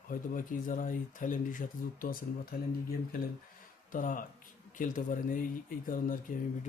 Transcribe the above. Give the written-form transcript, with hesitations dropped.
হয়তো বা কি যারা এই থাইল্যান্ডের সাথে যুক্ত আছেন বা থাইল্যান্ডি গেম খেলেন তারা খেলতে পারেন। এই কারণে আর কি আমি ভিডিও।